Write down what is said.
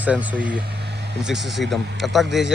Сенсу її інсектицидом. А так, де.